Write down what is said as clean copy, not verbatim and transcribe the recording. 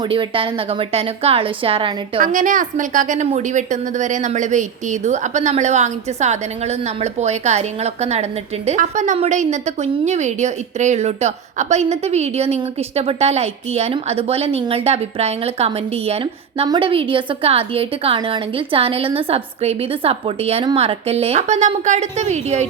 മുടി വെട്ടാനും നഖം വെട്ടാനും ഒക്കെ ആളുഷാറാണ് കേട്ടോ. അങ്ങനെ അസ്മൽ കാക്കന്റെ മുടി വെട്ടുന്നത് വരെ നമ്മൾ വെയിറ്റ് ചെയ്തു. അപ്പം നമ്മൾ വാങ്ങിച്ച സാധനങ്ങളും നമ്മൾ പോയ കാര്യങ്ങളൊക്കെ നടന്നിട്ടുണ്ട്. അപ്പം നമ്മുടെ ഇന്നത്തെ കുഞ്ഞു വീഡിയോ ഇത്രയേ ഉള്ളൂ കേട്ടോ. അപ്പോൾ ഇന്നത്തെ വീഡിയോ നിങ്ങൾക്ക് ഇഷ്ടപ്പെട്ടാൽ ലൈക്ക് ചെയ്യാനും അതുപോലെ നിങ്ങളുടെ അഭിപ്രായങ്ങൾ കമൻറ്റ് ചെയ്യാനും നമ്മുടെ വീഡിയോസൊക്കെ ആദ്യമായിട്ട് കാണുകയാണെങ്കിൽ ചാനലൊന്ന് സബ്സ്ക്രൈബ് ചെയ്ത് സപ്പോർട്ട് ചെയ്യാനും മറക്കല്ലേ. അപ്പം നമുക്ക് അടുത്ത വീഡിയോ.